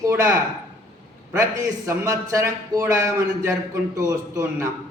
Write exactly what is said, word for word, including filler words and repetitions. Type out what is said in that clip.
కూడా ప్రతి సంవత్సరం కూడా మనం జరుపుకుంటూ వస్తున్నాం.